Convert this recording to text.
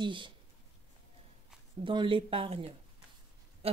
Dans l'épargne.